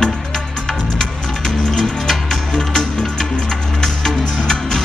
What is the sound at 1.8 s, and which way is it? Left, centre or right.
Music, centre.